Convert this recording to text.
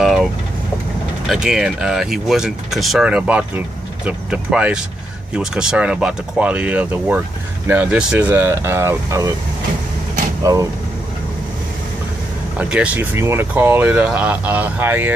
Again, he wasn't concerned about the price. He was concerned about the quality of the work. Now, this is a I guess if you want to call it a high-end.